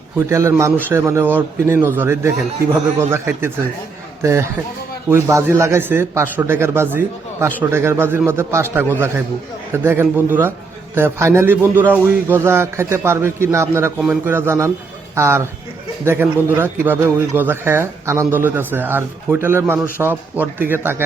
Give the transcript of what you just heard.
হোটেলের মানুষে মানে ওর পিনে নজর। এই দেখেন কিভাবে গজা খাইতেছে। তে ওই বাজি লাগাইছে 500 টাকার বাজি, 500 টাকার বাজির মধ্যে 5টা গজা খাইবো। তো দেখেন বন্ধুরা, তে ফাইনালি বন্ধুরা ওই গজা খাইতে পারবে কি না আপনারা কমেন্ট করে জানান। আর দেখেন বন্ধুরা কিভাবে ওই গজা খায়া আনন্দ লইতেছে, আর হোটেলের মানুষ সব ওর দিকে তাকায়।